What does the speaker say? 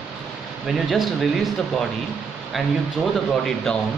When you just release the body and you throw the body down,